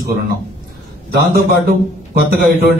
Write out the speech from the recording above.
ఉన్నాం. దాంతోపాటు కొత్తగా ఎటువంటి